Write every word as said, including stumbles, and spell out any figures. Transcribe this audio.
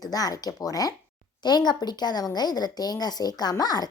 தான் அரைக்க போகிறேன். தேங்காய் பிடிக்காதவங்க இதில் தேங்காய் சேர்க்காம அரை.